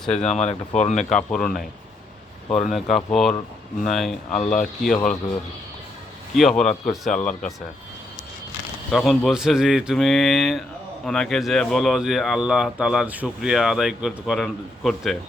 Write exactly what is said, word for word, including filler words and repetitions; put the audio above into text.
যে আমার একটা পরনে কাপড়ও নাই, পরনে কাপড় নাই, আল্লাহ কী অপরাধ কী অপরাধ করছে আল্লাহর কাছে? তখন বলছে যে তুমি ওনাকে যে বলো যে আল্লাহ তালার শুক্রিয়া আদায় করেন করতে।